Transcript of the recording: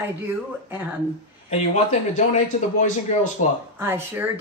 I do, and you want them to donate to the Boys and Girls Club? I sure